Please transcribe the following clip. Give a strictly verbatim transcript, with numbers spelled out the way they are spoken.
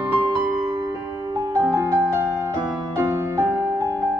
(no speech)